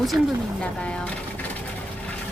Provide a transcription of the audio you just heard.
보증금이 있나 봐요.